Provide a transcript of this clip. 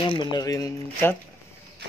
Benerin cat.